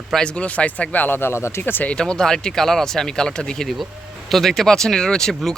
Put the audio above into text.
প্রাইসগুলো সাইজ থাকবে আলাদা আলাদা, ঠিক আছে। এটার মধ্যে আরেকটি কালার আছে, আমি কালারটা দেখিয়ে দিব। তো দেখতে পাচ্ছেন এটা রয়েছে ব্লু।